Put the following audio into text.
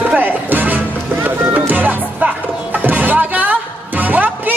P. Raz, dwa. Uwaga! Łapki!